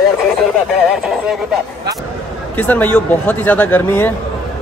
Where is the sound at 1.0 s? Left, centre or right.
Centre.